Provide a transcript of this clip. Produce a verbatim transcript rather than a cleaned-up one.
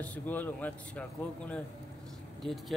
سگول اومد تشکر کنه، دید که.